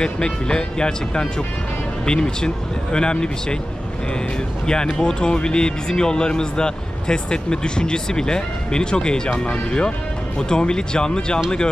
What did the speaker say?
Etmek bile gerçekten çok benim için önemli bir şey. Yani bu otomobili bizim yollarımızda test etme düşüncesi bile beni çok heyecanlandırıyor. Otomobili canlı canlı.